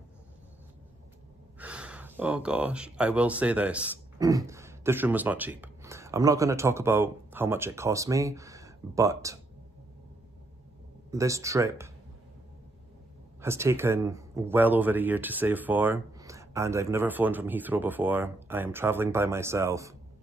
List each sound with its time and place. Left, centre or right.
1.6 s speech: centre
11.1 s speech: centre
13.4 s speech: centre